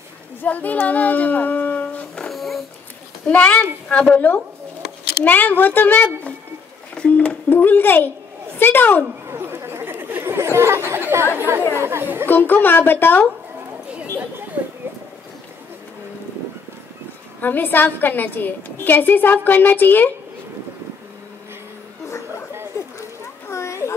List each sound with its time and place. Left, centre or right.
0.4 s speech: left
2.2 s dog: centre
3.3 s a woman's voice: centre
9.3 s chatter: right
11.3 s speech: right
12.3 s a woman's voice: left
17.4 s a woman's voice: left
22.7 s a sound: left